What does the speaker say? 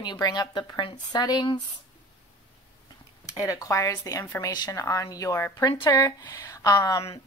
When you bring up the print settings, it acquires the information on your printer.